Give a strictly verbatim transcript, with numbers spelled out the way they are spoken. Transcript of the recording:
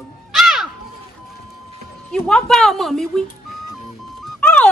Ah! Ìwọ bá ọmọ mi wí.